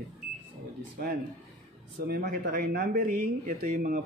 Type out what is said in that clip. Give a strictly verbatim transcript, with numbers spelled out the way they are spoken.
So this one. So may makita kayong numbering. Ito yung mga